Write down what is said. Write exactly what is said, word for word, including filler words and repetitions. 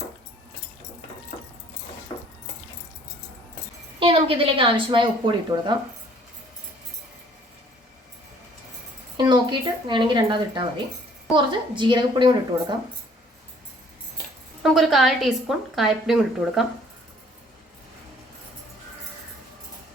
ഇനി നമുക്കിതിലേക്ക് ആവശ്യമായ ഉപ്പുകൂടി ഇട്ട് കൊടുക്കാം. ഇനി നോക്കിയിട്ട് വേണമെങ്കിൽ രണ്ടാമത് ഇട്ടാൽ മതി. കുറച്ച് ജീരകപ്പൊടിയും കൂടി ഇട്ട് കൊടുക്കാം. നമുക്കൊരു കാൽ ടീസ്പൂൺ കായപ്പൊടിയും കൂടി ഇട്ട് കൊടുക്കാം.